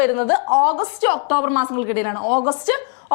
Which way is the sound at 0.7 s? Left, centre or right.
Left.